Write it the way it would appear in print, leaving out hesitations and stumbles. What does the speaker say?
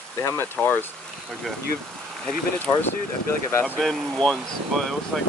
They have them at Tars. Okay. Have you been to Tars, dude? I feel like I've asked I've been once, but it was like